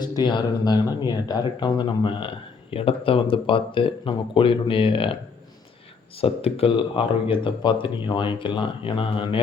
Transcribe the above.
யார் இருந்தாங்கன்னா நீங்கள் டேரெக்டாக வந்து நம்ம இடத்த வந்து பார்த்து நம்ம கோழிகளுடைய சத்துக்கள் ஆரோக்கியத்தை பார்த்து நீங்கள் வாங்கிக்கலாம். ஏன்னா.